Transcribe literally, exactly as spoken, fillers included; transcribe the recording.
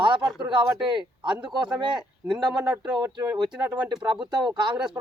బాధపడుతున్నారు. కాబట్టి అందుకోసమే నిన్న మొన్నట్టు వచ్చినటువంటి ప్రభుత్వం కాంగ్రెస్.